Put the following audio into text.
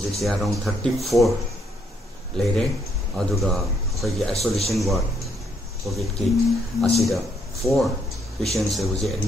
ꯍꯧꯖꯤꯛꯁꯦ ꯑꯔꯥꯎꯟ 34 ꯂꯩꯔꯦ। ꯑꯗꯨꯒ ꯑꯩꯈꯣꯏꯒꯤ ꯑꯥꯏꯁꯣꯂꯦꯁꯟ ꯋꯥꯔꯗ ꯀꯣꯚꯤꯗꯀꯤ ꯑꯁꯤꯗ 4 ꯄꯦꯁꯦꯟꯁꯦ ꯍꯧꯖꯤꯛ।